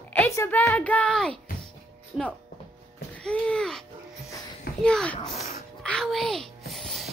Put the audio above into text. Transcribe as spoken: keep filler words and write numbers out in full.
It's a bad guy. No. No. Owie.